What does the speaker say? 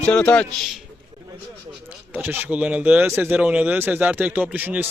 Taç. Taç aşı kullanıldı. Sezer oynadı. Sezer tek top düşüncesi.